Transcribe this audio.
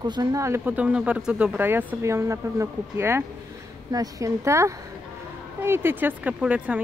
Korzenna, ale podobno bardzo dobra. Ja sobie ją na pewno kupię na święta. No i te ciastka polecam.